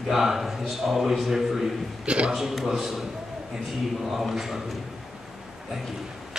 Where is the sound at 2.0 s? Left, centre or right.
Right.